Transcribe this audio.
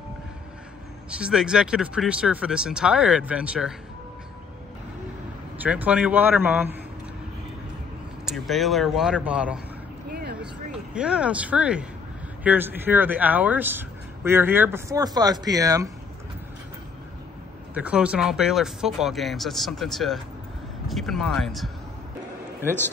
She's the executive producer for this entire adventure. Drink plenty of water, Mom. Your Baylor water bottle. Yeah, it was free. Yeah, it was free. Here are the hours. We are here before 5 p.m. They're closing all Baylor football games. That's something to keep in mind. And it's